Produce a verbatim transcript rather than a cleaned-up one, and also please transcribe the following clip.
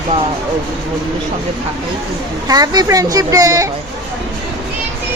বা বন্ধুদের সঙ্গে থাকলেই কিন্তু Happy Friendship Day. হয়।